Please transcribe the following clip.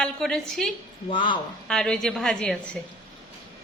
ডাল করেছি। ওয়াও। আর ওই যে ভাজি আছে।